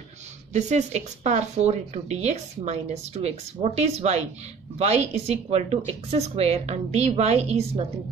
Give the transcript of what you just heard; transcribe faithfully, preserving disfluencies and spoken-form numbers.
This is x power four into dx minus two x. What is y? Y is equal to x square and dy is nothing.